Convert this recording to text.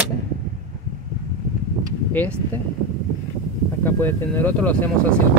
Este. Acá puede tener otro, lo hacemos hacia el